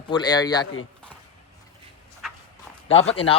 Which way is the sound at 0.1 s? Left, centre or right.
Centre.